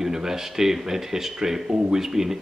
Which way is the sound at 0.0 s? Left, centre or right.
Centre.